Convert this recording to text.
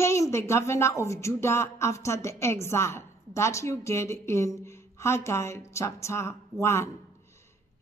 Became the governor of Judah after the exile that you get in Haggai chapter 1.